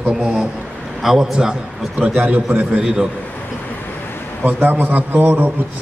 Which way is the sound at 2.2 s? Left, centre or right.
Right.